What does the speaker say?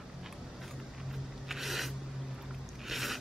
(no speech)